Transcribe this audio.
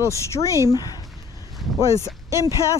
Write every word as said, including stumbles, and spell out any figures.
Little stream was impassable.